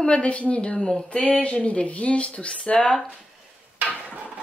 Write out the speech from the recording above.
Commode est finie de monter, j'ai mis les vis, tout ça.